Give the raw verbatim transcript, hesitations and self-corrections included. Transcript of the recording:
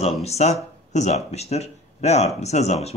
Azalmışsa hız artmıştır. R artmışsa hız azalmış.